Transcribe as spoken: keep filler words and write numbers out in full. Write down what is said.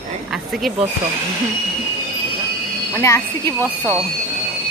ଆସିକି ବସ, ମାନେ ଆସିକି ବସ।